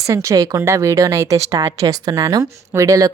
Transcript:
చేయకుండా వీడియోనైతే స్టార్ట్ చేస్తున్నాను. వీడియోలో.